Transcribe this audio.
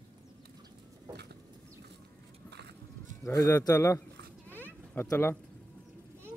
ಹತ್ತಲ್ಲ ಹತ್ತಲ್ಲ.